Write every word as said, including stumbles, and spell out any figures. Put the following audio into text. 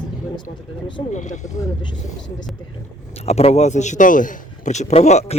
Ви не сплатите дану суму, вона буде подвоєна до шістсот вісімдесяти гривень. А права зачитали? Проч- Права.